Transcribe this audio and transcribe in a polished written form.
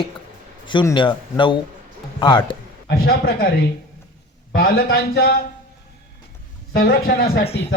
1098. अशा प्रकारे बालकांच्या संरक्षणासाठीचा.